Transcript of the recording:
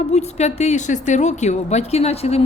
Мабуть, з 5-6 років батьки почали.